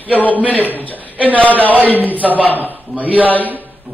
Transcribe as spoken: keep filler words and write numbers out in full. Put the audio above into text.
Yalowa kumene kuja, ena ake awayimitsa pano, koma iyayi.